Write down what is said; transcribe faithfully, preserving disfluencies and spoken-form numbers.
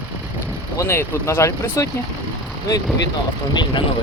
Вони тут, на жаль, присутні. Ну і, відповідно, автомобіль не новий.